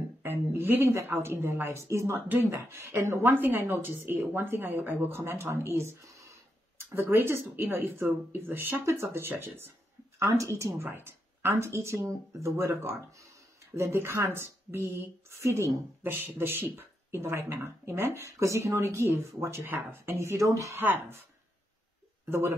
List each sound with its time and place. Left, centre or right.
0.2 s a woman's voice: right
2.1 s speech: right
2.5 s speech: right
10.1 s speech: right
10.8 s speech: right
16.0 s speech: right
20.7 s speech: right
22.3 s speech: right